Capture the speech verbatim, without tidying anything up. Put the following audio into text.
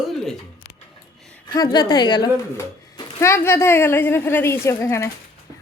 হাত ব্যথা হয়ে গেল, হাত ব্যথা হয়ে গেল, ওই জন্য ফেলে দিয়েছি ওকে এখানে।